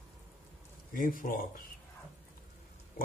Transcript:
Em flocos.